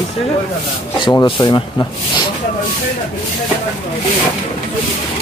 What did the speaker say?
1400मा ल।